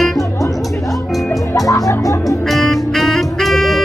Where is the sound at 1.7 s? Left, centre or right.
Left.